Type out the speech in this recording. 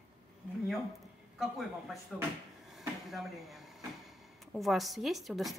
У меня какое вам почтовое уведомление? У вас есть удостоверение?